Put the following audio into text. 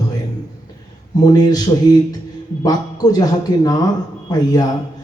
হয়েন। মনের সহিত বাক্য যাহাকে না পাইয়া।